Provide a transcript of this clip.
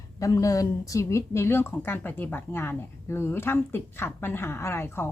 ดำเนินชีวิตในเรื่องของการปฏิบัติงานเนี่ยหรือถ้าติดขัดปัญหาอะไรขอ